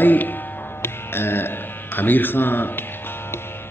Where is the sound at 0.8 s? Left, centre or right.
Left.